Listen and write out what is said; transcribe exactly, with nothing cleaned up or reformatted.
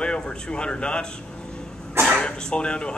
Way over two hundred knots. We have to slow down to